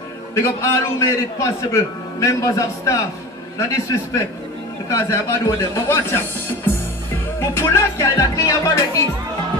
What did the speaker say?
Big up all who made it possible. Members of staff. No disrespect, because I bad with them. But watch out. But pull a girl that me have already.